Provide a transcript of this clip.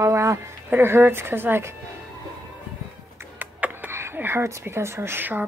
Around, but it hurts because, like, it hurts because her sharp.